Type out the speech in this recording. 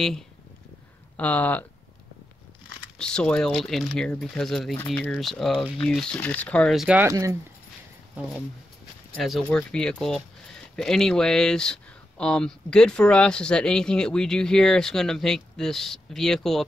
Soiled in here because of the years of use that this car has gotten as a work vehicle. But anyways, good for us is that anything that we do here is going to make this vehicle a